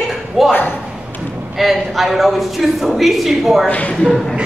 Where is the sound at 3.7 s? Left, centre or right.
Left.